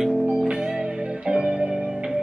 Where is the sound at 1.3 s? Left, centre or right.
Right.